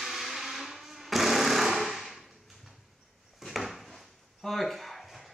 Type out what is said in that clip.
Okay.